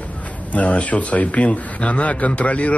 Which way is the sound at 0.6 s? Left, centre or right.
Left.